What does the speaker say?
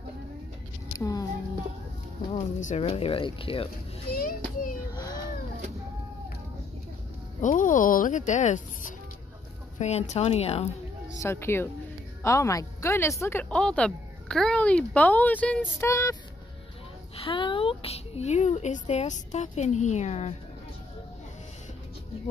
Oh, these are really, really cute. Oh, look at this. For Antonio. So cute. Oh my goodness, look at all the girly bows and stuff. How cute is their stuff in here?